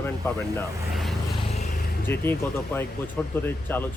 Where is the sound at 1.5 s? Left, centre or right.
Left.